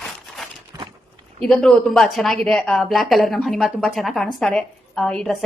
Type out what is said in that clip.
ಇದಂತೂ ತುಂಬಾ ಚೆನ್ನಾಗಿದೆ. ಬ್ಲ್ಯಾಕ್ ಕಲರ್, ನಮ್ಮ ಹನಿಮಾ ತುಂಬಾ ಚೆನ್ನಾಗಿ ಕಾಣಿಸ್ತಾಳೆ ಈ ಡ್ರೆಸ್.